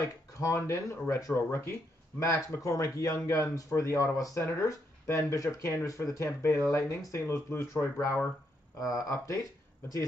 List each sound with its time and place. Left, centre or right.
0.0 s speech: left
9.1 s speech: left